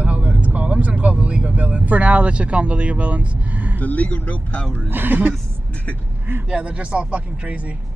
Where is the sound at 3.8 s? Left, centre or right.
Left.